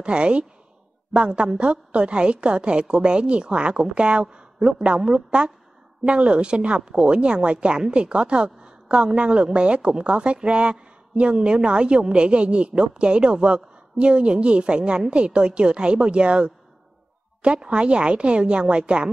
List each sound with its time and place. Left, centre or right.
0.0 s speech: right